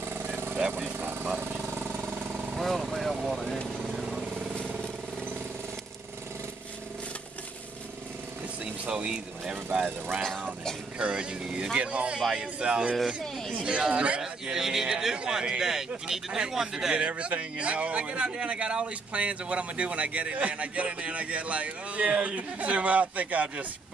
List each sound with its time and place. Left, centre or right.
0.7 s speech: right
2.6 s speech: centre
3.9 s vehicle: centre
8.9 s speech: centre
11.0 s a man's voice: right
14.2 s speech: centre
16.9 s speech: right